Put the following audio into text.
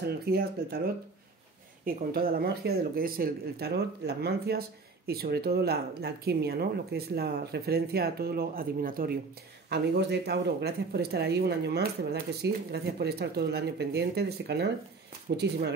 Energías del tarot y con toda la magia de lo que es el tarot, las mancias y sobre todo la alquimia, ¿no? Lo que es la referencia a todo lo adivinatorio. Amigos de Tauro, gracias por estar ahí un año más, de verdad que sí. Gracias por estar todo el año pendiente de este canal. Muchísimas